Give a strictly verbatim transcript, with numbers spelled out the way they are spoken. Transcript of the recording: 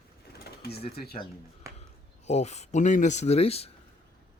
İzletir kendini. Of. Bu neyin nesidir reis?